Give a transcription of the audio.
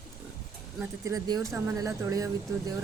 ಮತ್ತು ತಿರ್ಗಾ ದೇವ್ರ ಸಾಮಾನೆಲ್ಲ ತೊಳೆಯೋವಿತ್ತು. ದೇವ್ರ.